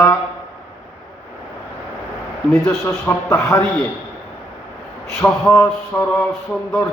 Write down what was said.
নিজস্ব সত্তা হারিয়ে সহজ সরল সুন্দর।